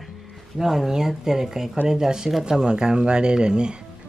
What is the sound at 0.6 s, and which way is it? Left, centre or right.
Speech, centre.